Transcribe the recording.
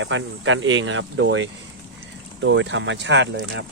พันธุ์กันเองนะครับ โดยธรรมชาติเลยนะครับ